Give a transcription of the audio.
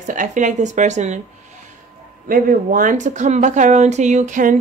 So I feel like this person maybe want to come back around to you, Cancer.